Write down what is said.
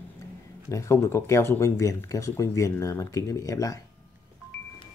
Đấy, không được có keo xung quanh viền, keo xung quanh viền là mặt kính nó bị ép lại.